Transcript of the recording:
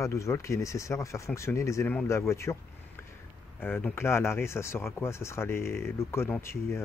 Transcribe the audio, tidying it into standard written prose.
À 12 volts qui est nécessaire à faire fonctionner les éléments de la voiture. Donc là, à l'arrêt, ça sera quoi? Ça sera le code anti.